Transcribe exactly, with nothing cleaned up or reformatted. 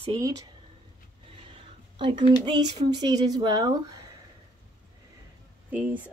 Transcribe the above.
Seed. I grew these from seed as well. These